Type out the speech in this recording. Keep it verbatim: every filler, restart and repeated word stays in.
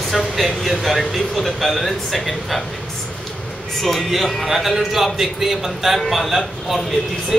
Ten year guarantee for the color and second fabrics. So ये हरा colour जो आप देख रहे हैं बनता है पालक और मेथी से।